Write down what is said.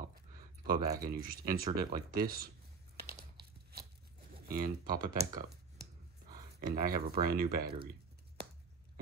Put it back in, you just insert it like this and pop it back up. And I have a brand new battery.